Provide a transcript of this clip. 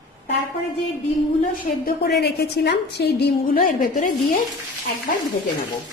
তারপরে যে ডিমগুলো সেদ্ধ করে রেখেছিলাম সেই ডিমগুলো এর ভেতরে দিয়ে একবার ভেজে নেব।